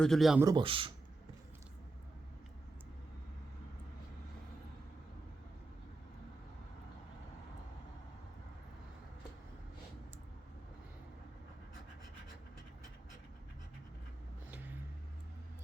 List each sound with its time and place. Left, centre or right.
0.0 s speech: centre
0.4 s speech: right